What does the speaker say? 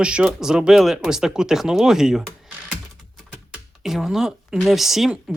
Що зробили ось таку технологію, і воно не всім.